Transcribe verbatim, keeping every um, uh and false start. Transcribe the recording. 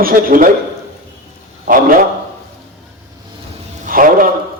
একুশে জুলাই আমরা হাওড়ার।